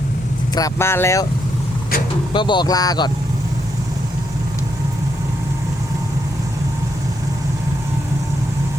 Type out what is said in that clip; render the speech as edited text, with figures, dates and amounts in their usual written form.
กลับบ้านแล้ว มาบอกลาก่อน